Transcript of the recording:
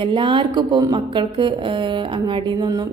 എല്ലാവർക്കും ഇപ്പോൾ മക്കൾക്ക് അങ്ങാടിയിൽ നിന്നൊന്നും.